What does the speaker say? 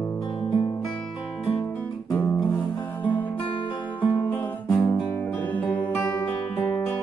(no speech)